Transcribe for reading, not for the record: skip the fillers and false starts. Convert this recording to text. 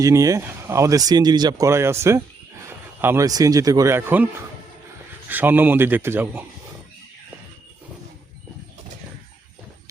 নিয়ে আমাদের CNG reserve করাই আছে। আমরা সিএনজিতে করে এখন স্বর্ণ মন্দির দেখতে যাব।